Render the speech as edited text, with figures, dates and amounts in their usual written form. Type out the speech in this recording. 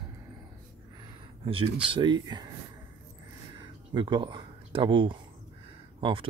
As you can see, we've got double after